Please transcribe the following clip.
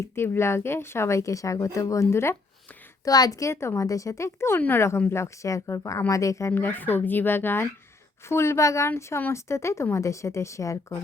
একটি ব্লগে সবাইকে স্বাগত বন্ধুরা। তো আজকে তোমাদের সাথে একটু অন্যরকম ব্লগ শেয়ার করব। আমাদের এখানকার সবজি বাগান, ফুল বাগান সমস্তটাই তোমাদের সাথে শেয়ার করব।